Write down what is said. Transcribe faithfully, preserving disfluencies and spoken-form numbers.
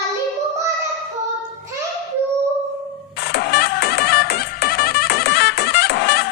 मुबारक हो। Thank you.